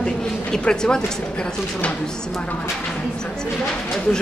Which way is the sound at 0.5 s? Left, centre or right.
Centre.